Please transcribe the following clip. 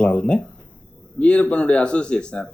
ஆளுன்னு? வீரப்பனுடைய associate sir.